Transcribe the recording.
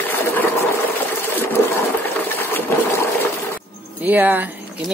Iya, ini.